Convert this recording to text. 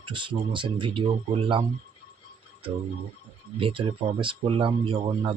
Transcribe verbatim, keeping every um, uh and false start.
একটু slow motion video করলাম। তো ভেতরে প্রবেশ করলাম জগন্নাথ।